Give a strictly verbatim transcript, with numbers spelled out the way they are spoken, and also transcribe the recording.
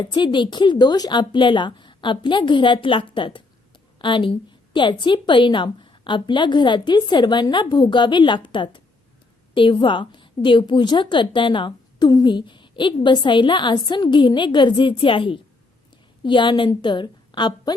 त्याचे देखील दोष आपल्याला आपल्या घरात लागतात आणि त्याचे परिणाम आपल्या घरातील सर्वांना भोगावे लागतात. तेव्हा देवपूजा करताना तुम्ही एक बसायला आसन घेणे गरजेचे आहे. यानंतर आपण.